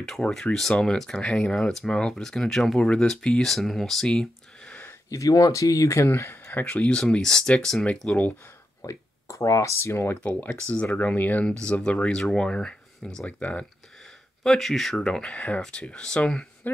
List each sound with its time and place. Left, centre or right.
0.3 s speech: centre
5.1 s speech: left
6.6 s speech: centre
8.8 s speech: left
11.0 s speech: left
11.6 s speech: centre
13.4 s speech: left
14.4 s speech: centre
16.6 s speech: left